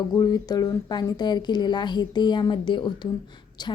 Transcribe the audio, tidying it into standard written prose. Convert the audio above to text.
गूळ वितळून पाणी तयार केलेलं आहे ते यामध्ये ओतून छान.